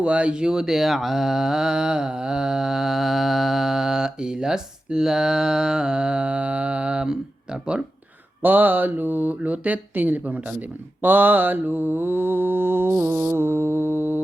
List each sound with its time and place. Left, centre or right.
0.0 s speech: centre
8.4 s speech: right
11.0 s mantra: right